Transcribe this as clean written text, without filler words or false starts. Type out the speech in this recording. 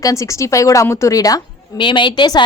Chicken 65 కూడా అమ్ముతుర్రు ఈడ. మేమైతే.